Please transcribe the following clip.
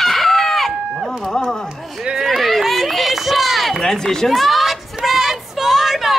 Transition! Transitions? Not Transformers!